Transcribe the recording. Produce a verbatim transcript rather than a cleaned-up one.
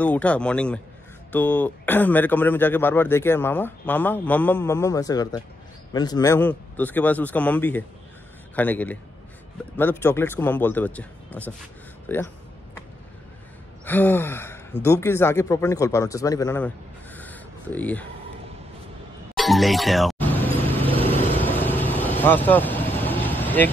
तो उठा मॉर्निंग में तो मेरे कमरे में जाके बार बार देखे, मामा मामा मम्मम मम्मम ऐसे करता है। मीन्स मैं हूँ तो उसके पास उसका मम भी है खाने के लिए, मतलब चॉकलेट्स को मम बोलते बच्चे ऐसा। तो या धूप की वजह से आंखें प्रॉपर नहीं खोल पा रहा हूँ, चश्मा नहीं पहना ना मैं तो ये। Later. हाँ सर। एक।